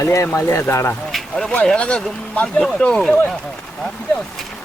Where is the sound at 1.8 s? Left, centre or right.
Left.